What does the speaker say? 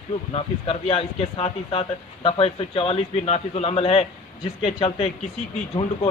नाफिज कर दिया। इसके साथ ही साथ दफ़ा 144 भी नाफिजुल अमल है, जिसके चलते किसी भी झुंड को।